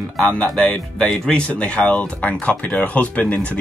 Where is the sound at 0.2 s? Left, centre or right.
Centre.